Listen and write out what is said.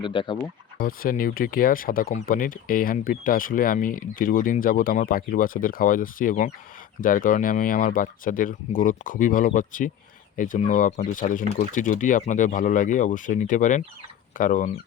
দেখাবো। হচ্ছে নিউট্রিকেয়ার সাদা কোম্পানির এই হ্যান্ডফিডটা আসলে আমি দীর্ঘদিন যাবৎ আমার পাখির বাচ্চাদের খাওয়াই যাচ্ছি এবং যার কারণে আমি আমার বাচ্চাদের গ্রোথ খুবই ভালো পাচ্ছি। এই জন্য আপনাদের সাজেশন করছি, যদি আপনাদের ভালো লাগে অবশ্যই নিতে পারেন, কারণ।